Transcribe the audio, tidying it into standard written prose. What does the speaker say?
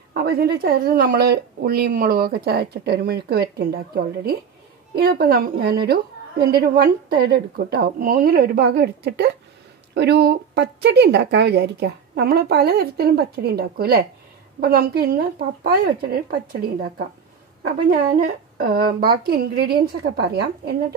അപ്പോൾ ഇതിന്റെ ചേർത്ത് നമ്മൾ ഉള്ളിയും മുളകൊക്കെ ചതച്ചിട്ട് ഒരു മെഴുക്ക് വരട്ടി ഉണ്ടാക്കി ഓൾറെഡി. ഇതിപ്പോൾ ഞാനൊരു ഇതിന്റെ ഒരു 1/3 എടുക്കും കേട്ടോ. 1/3 ഭാഗം എടുത്തിട്ട് ഒരു പച്ചടി ഉണ്ടാക്കാൻ വിചാരിക്കുക. നമ്മൾ പലതരത്തിലും പച്ചടി ഉണ്ടാക്കും അല്ലേ. അപ്പോൾ നമുക്ക് ഇന്ന് പപ്പായ വെച്ചിട്ടൊരു പച്ചടി ഉണ്ടാക്കാം. അപ്പോൾ ഞാൻ ബാക്കി ഇൻഗ്രീഡിയൻസ് ഒക്കെ പറയാം, എന്നിട്ട്.